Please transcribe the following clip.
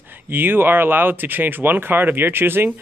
You are allowed to change one card of your choosing.